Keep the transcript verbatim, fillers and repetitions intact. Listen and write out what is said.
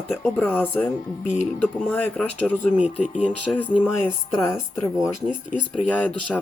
Образи, біль, допомагає краще розуміти інших, знімає стрес, тривожність і сприяє душевному.